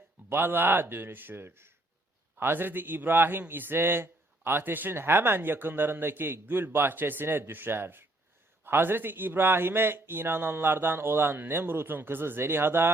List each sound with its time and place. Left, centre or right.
0.3 s a man's voice: right
2.4 s a man's voice: right